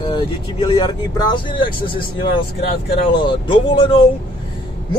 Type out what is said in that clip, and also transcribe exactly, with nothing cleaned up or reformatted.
Děti měly jarní prázdniny, tak jsem si s nimi zkrátka dal dovolenou.